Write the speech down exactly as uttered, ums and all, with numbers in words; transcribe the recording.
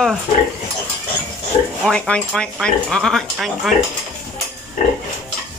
Oink, oink, oink, oink, oink, oink, oink.